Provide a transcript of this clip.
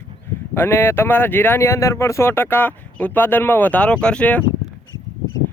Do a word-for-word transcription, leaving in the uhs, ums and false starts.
અને તમારા જીરાની અંદર પણ સો ટકા ઉત્પાદનમાં વધારો કરશે.